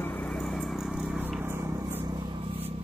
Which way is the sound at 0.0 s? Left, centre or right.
Centre.